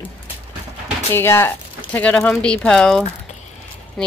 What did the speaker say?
He got to go to Home Depot. And he